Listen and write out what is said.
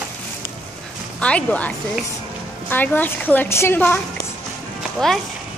Eyeglasses. Eyeglass collection box? What?